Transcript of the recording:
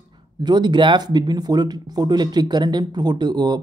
Draw the graph between photoelectric current and